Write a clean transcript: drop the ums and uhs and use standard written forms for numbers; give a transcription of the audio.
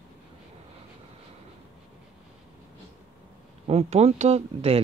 Un punto del